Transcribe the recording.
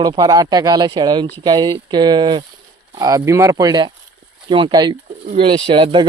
थोडंफार अटॅक आला, शेळ्यांची काही बिमार पडल्या किंवा काही वेळेस शेळ्या.